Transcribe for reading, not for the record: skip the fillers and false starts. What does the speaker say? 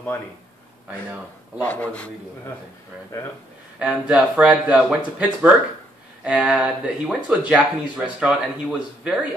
Money. I know. A lot more than we do, I think, right? Yeah. And Fred went to Pittsburgh, and he went to a Japanese restaurant, and he was very